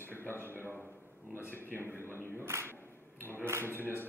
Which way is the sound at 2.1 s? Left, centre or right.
Right.